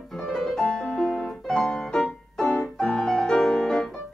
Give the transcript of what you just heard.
(no speech)